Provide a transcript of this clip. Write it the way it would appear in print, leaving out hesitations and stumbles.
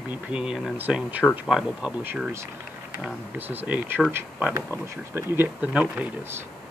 CBP and then saying Church Bible Publishers. This is a Church Bible Publishers, but you get the note pages.